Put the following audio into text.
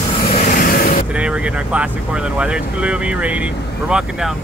Today we're getting our classic Portland weather. It's gloomy, rainy. We're walking down